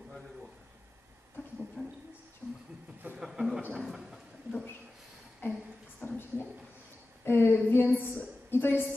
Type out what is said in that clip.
Takiego prawie jest ciągle. Dobrze. Staram się, nie? Więc i to jest.